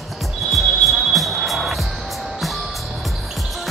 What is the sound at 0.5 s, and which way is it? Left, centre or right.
Music, centre.